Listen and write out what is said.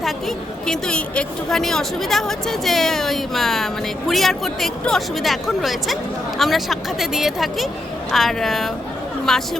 থাকি, কিন্তু একটুখানি অসুবিধা হচ্ছে যে ওই মানে কুরিয়ার করতে একটু অসুবিধা এখন রয়েছে। আমরা সাক্ষাতে দিয়ে থাকি। আর মাসে।